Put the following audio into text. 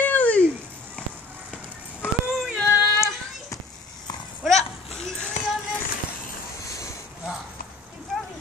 Really? Booyah! What up? Easily on this. You probably.